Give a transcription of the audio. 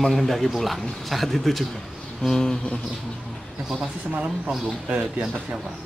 Menghendaki pulang saat itu juga. Evakuasi semalam rombong diantar siapa?